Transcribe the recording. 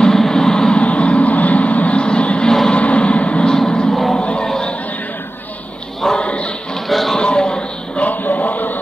This is always.